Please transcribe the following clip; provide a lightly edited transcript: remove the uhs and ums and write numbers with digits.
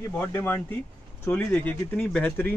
ये बहुत डिमांड थी। चोली देखिए कितनी बेहतरीन।